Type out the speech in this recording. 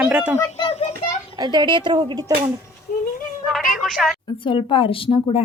Camera ತಗೊಂಡು daddy ಹತ್ರ ಹೋಗಿಡಿ ತಗೊಂಡು. ಸ್ವಲ್ಪ ಅರಿಶಿನ ಕೂಡ.